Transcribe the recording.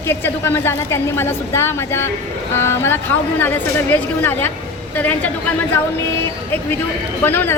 केकच्या दुकानात जाणार, त्यांनी मला सुद्धा मला खाऊ घेऊन आल्या, सगळं व्हेज घेऊन आल्या. तर यांच्या दुकानात जाऊन मी एक व्हिडिओ बनवणार.